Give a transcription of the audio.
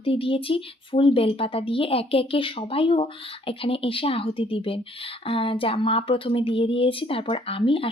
দিয়েছি ফুল বেলপাতা দিয়ে একে একে সবাইও এখানে এসে আহুতি দিবেন। যা মা প্রথমে দিয়ে দিয়েছি, তারপর আমি আর।